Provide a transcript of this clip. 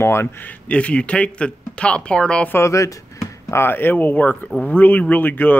On. If you take the top part off of it, it will work really, really good.